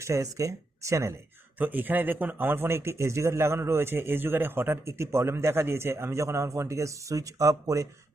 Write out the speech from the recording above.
SK চ্যানেলে। তো এখানে দেখুন, আমার ফোনে একটি এসডি কার্ড লাগানো রয়েছে। এসডি কার্ডে হঠাৎ একটি প্রবলেম দেখা দিয়েছে। আমি যখন আমার ফোনটিকে সুইচ অফ করে